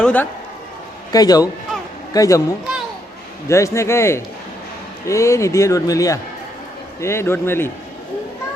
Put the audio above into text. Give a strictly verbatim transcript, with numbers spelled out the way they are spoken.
તા કઈ જવું, કઈ જમવું? જયેશને કહે. એ નિધિએ દોઢ મેલી, આ એ દોઢ મેલી.